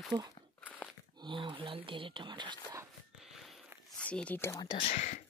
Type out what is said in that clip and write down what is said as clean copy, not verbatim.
यहाँ होला अलि धेरै टमाटर त, चेरी टमाटर।